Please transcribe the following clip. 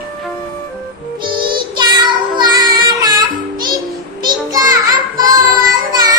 P Q R S T, pick up all the